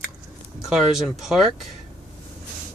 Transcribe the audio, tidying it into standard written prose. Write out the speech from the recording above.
Car is in park.